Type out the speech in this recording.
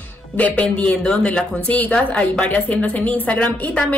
Dependiendo donde la consigas, hay varias tiendas en Instagram y también.